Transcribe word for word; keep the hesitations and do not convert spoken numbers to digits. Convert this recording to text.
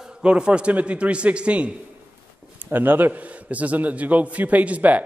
Go to First Timothy three sixteen. Another, this is another, you go a few pages back.